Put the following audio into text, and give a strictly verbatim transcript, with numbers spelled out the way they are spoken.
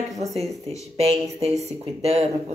Que vocês estejam bem, estejam se cuidando.